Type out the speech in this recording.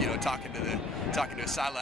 You know, talking to a sideline.